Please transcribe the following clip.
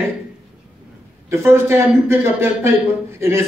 The first time you pick up that paper and it